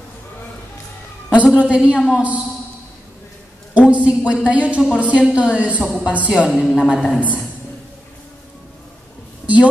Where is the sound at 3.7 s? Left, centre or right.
Centre.